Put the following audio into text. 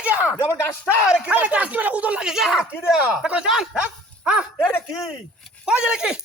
এটা আমার গাছটা আরে কি? আরে গাছ কি বেটা ওজন লাগে? কি রে? দেখো জান। হ্যাঁ। হ্যাঁ। এটা কি? কই যে কি?